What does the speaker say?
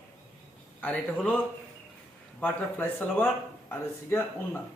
আর এটা হলো বাটারফ্লাই সালোয়ার, আর হচ্ছে গিয়া ওন্না।